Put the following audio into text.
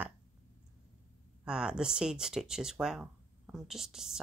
the seed stitch as well. I'm just